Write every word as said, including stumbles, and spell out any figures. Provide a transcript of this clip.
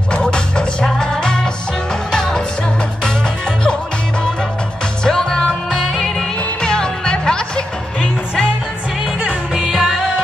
모든 걸 잘할 순 없어. 오늘보다 더 나은 내일이면 내. 다같이 인생은 지금이야.